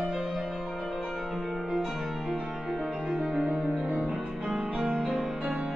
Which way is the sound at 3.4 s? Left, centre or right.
Right.